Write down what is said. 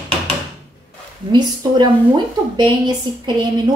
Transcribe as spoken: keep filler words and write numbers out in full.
Mistura muito bem esse creme no